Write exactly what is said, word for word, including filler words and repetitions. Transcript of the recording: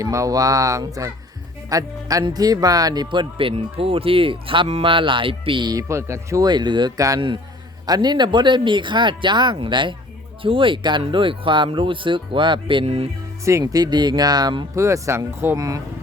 มาวางใส่ อันอันที่มานี่เพิ่นเป็นผู้ที่ทำมาหลายปีเพิ่นก็ช่วยเหลือกัน อันนี้นะบ่ได้มีค่าจ้างนะช่วยกันด้วยความรู้สึกว่าเป็นสิ่งที่ดีงามเพื่อสังคม